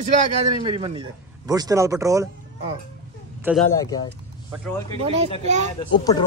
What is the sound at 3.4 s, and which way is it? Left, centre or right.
Speech, centre.